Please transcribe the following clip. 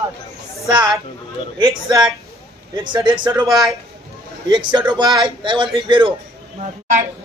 60, 61, 61, 61 रुपये, 61 रुपये, Taiwan pink पेरू.